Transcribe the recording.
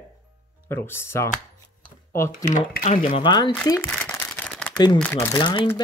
Rossa. Ottimo, andiamo avanti. Penultima blind.